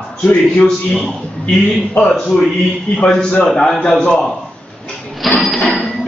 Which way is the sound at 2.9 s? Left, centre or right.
Centre.